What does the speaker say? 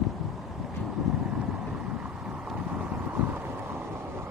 (no speech)